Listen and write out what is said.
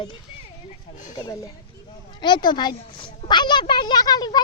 এটা বলে। এই তো ভাই। বাইলে বাইলে খালি।